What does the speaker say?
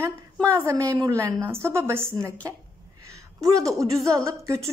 Mağaza memurlarından soba başındaki "Burada ucuza alıp götür.